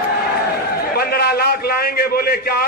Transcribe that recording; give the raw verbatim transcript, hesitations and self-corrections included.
पंद्रह लाख लाएंगे, बोले क्या?